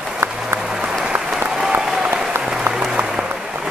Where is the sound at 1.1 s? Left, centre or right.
Right.